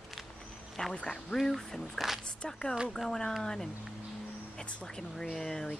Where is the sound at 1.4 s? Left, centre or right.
Centre.